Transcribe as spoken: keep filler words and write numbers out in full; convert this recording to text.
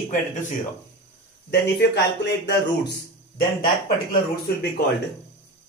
Equated to zero. Then if you calculate the roots, then that particular roots will be called.